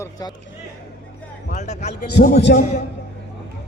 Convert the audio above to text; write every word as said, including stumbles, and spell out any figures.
Sonu Chand.